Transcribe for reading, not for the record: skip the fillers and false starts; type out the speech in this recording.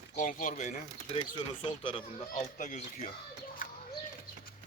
Konfor beyni direksiyonun sol tarafında altta gözüküyor.